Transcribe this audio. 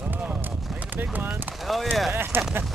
Oh, I got a big one. Oh yeah.